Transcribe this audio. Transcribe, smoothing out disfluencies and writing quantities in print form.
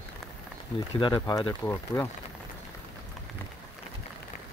기다려 봐야 될 것 같고요.